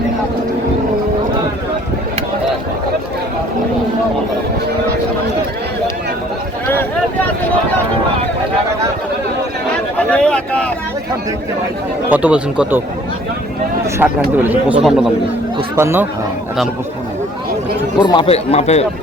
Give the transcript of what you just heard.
কত বলছেন? কত? 60 ভাঙতে বলেছে, 55 দাম। 55 দাম। ওর মাপে মাপে।